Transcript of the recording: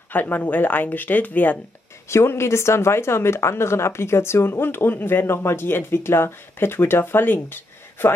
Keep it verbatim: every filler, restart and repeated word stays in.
halt manuell eingestellt werden. Hier unten geht es dann weiter mit anderen Applikationen und unten werden nochmal die Entwickler per Twitter verlinkt. Für